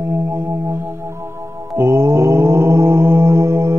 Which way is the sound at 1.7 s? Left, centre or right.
Right.